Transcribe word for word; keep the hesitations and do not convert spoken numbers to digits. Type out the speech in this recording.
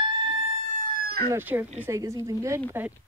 I'm not sure if this egg is even good, but.